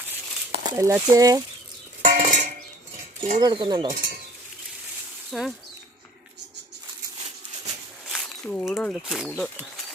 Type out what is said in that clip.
എല്ലാച്ചേ ചൂടെടുക്കുന്നുണ്ടോ? ചൂടുണ്ട്, ചൂട്.